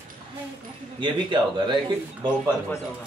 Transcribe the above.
ये भी क्या होगा? रैखिक बहुपद होगा।